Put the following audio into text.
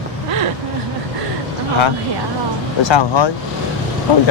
Hả? Dạ không. Sao thôi? Không.